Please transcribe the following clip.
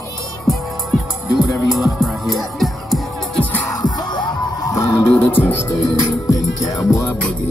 Do whatever you like right here. Just have fun. Gonna do the two-step and cowboy boogie.